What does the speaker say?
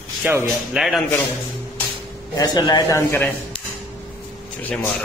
क्या हो गया? लाइट ऑन करो, ऐसे लाइट ऑन करें। चूसे मार।